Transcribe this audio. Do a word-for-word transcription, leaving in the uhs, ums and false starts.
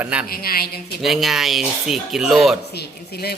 นั่น ง่ายๆจังสิ ง่ายๆสี่กินโลด สี่จังสิเลย